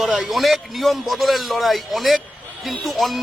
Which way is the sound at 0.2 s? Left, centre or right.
Centre.